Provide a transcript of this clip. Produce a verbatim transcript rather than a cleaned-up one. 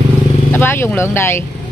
Nó báo dung lượng đầy.